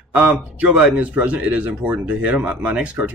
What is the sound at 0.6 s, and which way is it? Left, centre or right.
A man's voice, right.